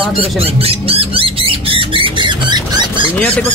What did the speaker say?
Banget di sini. Bunyinya tikus.